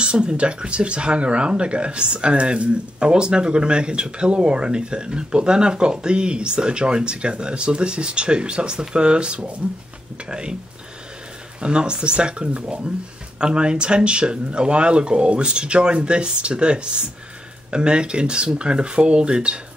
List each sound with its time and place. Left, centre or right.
0.0 s speech: right
11.6 s speech: right